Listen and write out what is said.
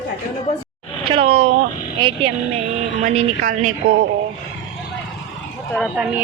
चलो, ATM में मनी निकालने को. तर आता मी.